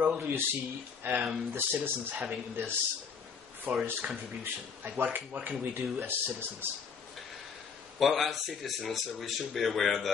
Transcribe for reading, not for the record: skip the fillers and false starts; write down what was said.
Role do you see the citizens having in this forest contribution? Like, what can we do as citizens? Well, as citizens, we should be aware.